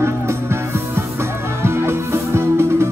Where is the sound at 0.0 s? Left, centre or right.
Right.